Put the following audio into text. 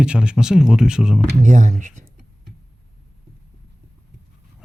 Çalışmasın koduysa o zaman. Yani işte.